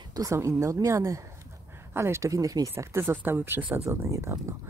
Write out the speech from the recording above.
Tu są inne odmiany, ale jeszcze w innych miejscach. Te zostały przesadzone niedawno.